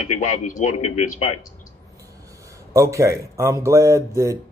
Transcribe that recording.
Wilder's water can be spiked. Okay, I'm glad that